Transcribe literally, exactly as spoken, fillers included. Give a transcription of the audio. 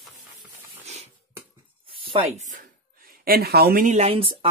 Five. And how many lines